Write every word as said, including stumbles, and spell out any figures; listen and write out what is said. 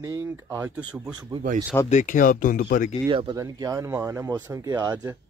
आज तो सुबह सुबह भाई साहब देखें आप, धुंध पड़ गई है, पता नहीं क्या अनुमान है मौसम के आज।